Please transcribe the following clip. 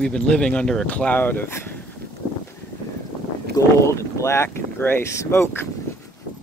We've been living under a cloud of gold and black and gray smoke.